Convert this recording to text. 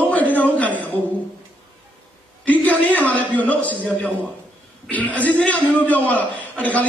လုံးနဲ့တရားလုံးကန်နေရမဟုတ်ဘူး။ဒီကန်နေရဟာလည်းပြီးတော့နောက်အစီအစဉ်ပြောင်းသွားအစီအစဉ်ကအမျိုးမျိုးပြောင်းသွားတာ။အဲတခါ။